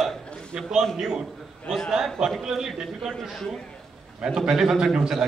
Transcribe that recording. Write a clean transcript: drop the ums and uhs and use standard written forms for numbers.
You've gone nude. Was that particularly difficult to shoot? मैं तो पहली फिल्म से न्यूड चला।